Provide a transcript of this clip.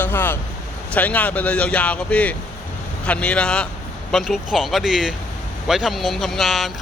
ต่างหากใช้งานไปเลยยาวๆครับพี่ คันนี้นะฮะบรรทุกของก็ดี ไว้ทำงาน